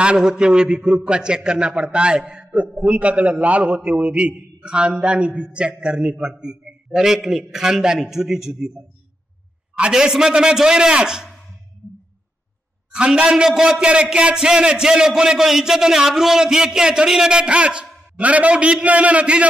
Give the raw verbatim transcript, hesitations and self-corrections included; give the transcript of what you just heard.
लाल होते हुए भी ग्रुप का चेक करना पड़ता है, तो खून का कलर लाल होते हुए भी ખાનદાની भी ચેક કરની પડતી है. દરેકની ખાનદાની જુદી જુદી હોય. આ દેશમાં તમે જોઈ રહ્યા છો, ખાનદાન લોકો અત્યારે ક્યાં છે અને જે લોકોને કોઈ ઇજ્જત અને આબરૂ નથી એ ક્યાં ચડીને બેઠા છે. મારે બહુ ડીપમાં એમાં નથી.